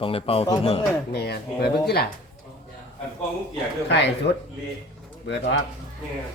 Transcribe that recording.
ต้องได้เป่าทุกมื้อ แม่นเปิดเบิ่งที่ล่ะ อันกล้องเปียก ไข่สุด เปิดออก